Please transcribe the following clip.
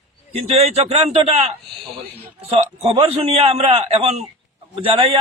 কিন্তু এই চক্রান্তটা খবর শুনিয়া আমরা এখন জানাইয়া।